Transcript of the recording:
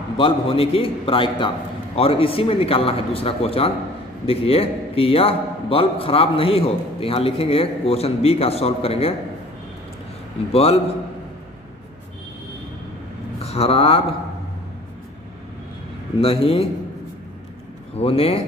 Bulb होने की प्रायिकता। और इसी में निकालना है दूसरा क्वेश्चन, देखिए कि यह बल्ब खराब नहीं हो, तो यहाँ लिखेंगे क्वेश्चन बी का सॉल्व करेंगे, बल्ब खराब नहीं होने।